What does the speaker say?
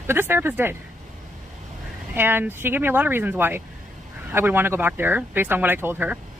But this therapist did. And she gave me a lot of reasons why I would want to go back there based on what I told her.